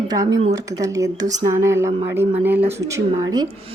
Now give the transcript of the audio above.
ಬ್ರಾಹ್ಮಿ ಮುಹೂರ್ತದಲ್ಲಿ ಎದ್ದು ಸ್ನಾನ ಎಲ್ಲ ಮಾಡಿ, ಮನೆಯೆಲ್ಲ ಶುಚಿ ಮಾಡಿ.